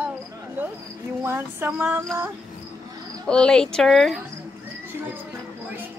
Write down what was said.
Look, you want some, Mama? Later. She likes purple.